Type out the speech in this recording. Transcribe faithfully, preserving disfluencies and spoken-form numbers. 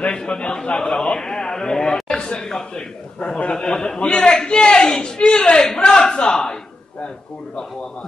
Rzeźko nie zagrał. Nie. Mirek, nie idź! Mirek, wracaj! Ten kurwa połamany.